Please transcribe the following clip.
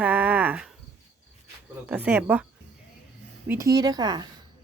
ค่ะ ตาแซ่บบ่ วิธีเด้อค่ะ